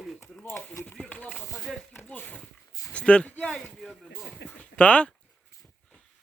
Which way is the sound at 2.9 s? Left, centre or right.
Centre.